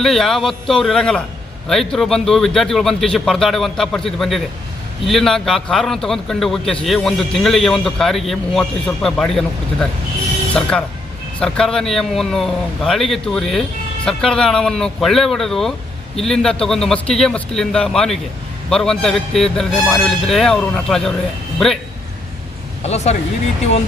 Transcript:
ಯಾವತ್ತೂ ಅವ್ರು ಇರಂಗಿಲ್ಲ. ರೈತರು ಬಂದು, ವಿದ್ಯಾರ್ಥಿಗಳು ಬಂದು ಕೇಸಿ ಪರದಾಡುವಂಥ ಪರಿಸ್ಥಿತಿ ಬಂದಿದೆ. ಇಲ್ಲಿನ ಕಾರನ್ನು ತೆಗೆದುಕೊಂಡು ಹೋಗಿ ಒಂದು ತಿಂಗಳಿಗೆ ಒಂದು ಕಾರಿಗೆ 35,000 ರೂಪಾಯಿ ಬಾಡಿಗೆಯನ್ನು ಕೊಡ್ತಿದ್ದಾರೆ ಸರ್ಕಾರ. ಸರ್ಕಾರದ ನಿಯಮವನ್ನು ಗಾಳಿಗೆ ತೂರಿ, ಸರ್ಕಾರದ ಹಣವನ್ನು ಕೊಳ್ಳೆ ಹೊಡೆದು, ಇಲ್ಲಿಂದ ತಗೊಂಡು ಮಸ್ಕಿಗೆ, ಮಸ್ಕಿಲಿಂದ ಮಾನ್ವಿಗೆ ಬರುವಂಥ ವ್ಯಕ್ತಿ ಇದ್ದರೆ, ಮಾನವಿಲಿದ್ದರೆ ಅವರು ನಟರಾಜ್ ಅವರೇ ಒಬ್ಬರೇ. ಅಲ್ಲ ಸರ್, ಈ ರೀತಿ ಒಂದು.